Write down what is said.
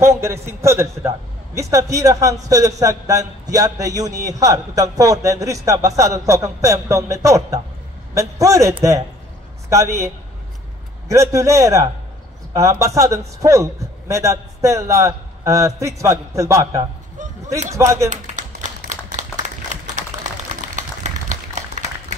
Fångade sin födelsedag. Vi ska fira hans födelsedag den 4 juni här utanför den ryska ambassaden klockan 15 med tårta. Men före det ska vi gratulera ambassadens folk med att ställa stridsvagnen tillbaka. Stridsvagn.